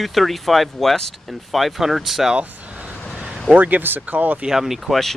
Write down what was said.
235 West and 500 South, or give us a call if you have any questions.